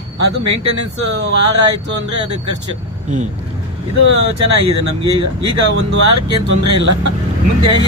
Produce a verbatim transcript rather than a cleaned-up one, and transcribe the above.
ಅದು ಮೇಂಟೆನೆನ್ಸ್ ವಾರ ಆಯ್ತು ಅಂದ್ರೆ ಅದು ಖರ್ಚು. ಹ್ಮ್ ಇದು ಚೆನ್ನಾಗಿದೆ ನಮ್ಗೆ. ಈಗ ಈಗ ಒಂದು ವಾರಕ್ಕೆ ಏನು ತೊಂದರೆ ಇಲ್ಲ. ಮುಂದೆ.